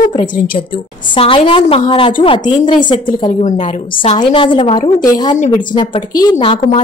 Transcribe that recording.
ప్రచురించొద్దు. సాయినాథ్ మహారాజు అతీంద్రియ శక్తులు కలిగి ఉన్నారు. సాయినాథుల వారు దేహాన్ని విడిచినప్పటికీ నాకు